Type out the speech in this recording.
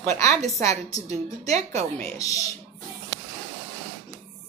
But I decided to do the deco mesh.